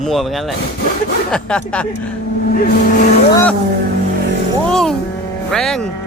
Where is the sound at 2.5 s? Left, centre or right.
Left.